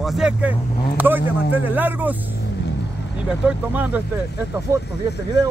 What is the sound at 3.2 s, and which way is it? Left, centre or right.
Speech, centre.